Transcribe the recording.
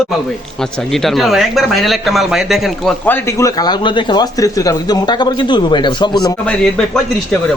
মাল ভাই। আচ্ছা, গিটার মাল। একবার ভাইরাল একটা মাল ভাই, দেখেন কোয়ালিটি গুলো, কালার গুলো দেখেন, অস্থির অস্থির কাপড়, কিন্তু মোটা কাপড় কিন্তু হইব ভাই, এটা সম্পূর্ণ ভাই। রেট ভাই 35 টাকা করে।